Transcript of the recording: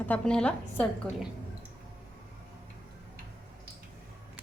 आता आपण ह्याला सर्व करूया.